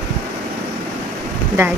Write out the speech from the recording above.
Dai.